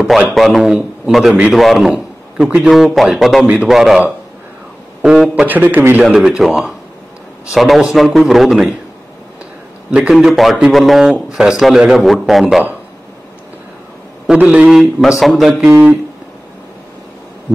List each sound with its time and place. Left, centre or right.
0.3 s a man's voice: centre
2.3 s speech: centre
2.7 s a man's voice: centre
5.0 s a man's voice: centre
5.5 s a man's voice: right
6.1 s a man's voice: centre
9.8 s a man's voice: centre
10.1 s a man's voice: centre
14.4 s speech: centre
14.8 s a man's voice: centre
15.7 s a man's voice: centre